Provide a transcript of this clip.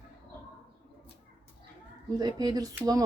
Bunu da epeydir sulamadım.